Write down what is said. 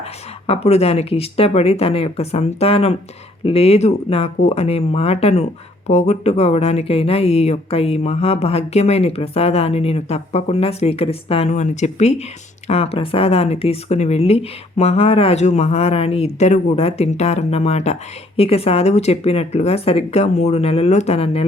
అప్పుడు దానికి ఇష్టపడి తన యొక్క సంతానం లేదు నాకు అనే మాటను పోగొట్టుకోవడానికైనా ఈ మహాభాగ్యమైన ప్రసాదాన్ని నేను తప్పకుండా స్వీకరిస్తాను అని చెప్పి ఆ ప్రసాదాన్ని తీసుకుని వెళ్ళి మహారాజు మహారాణి ఇద్దరు కూడా తింటారన్నమాట. ఇక సాధువు చెప్పినట్లుగా సరిగ్గా 3 నెలల్లో తన నెల.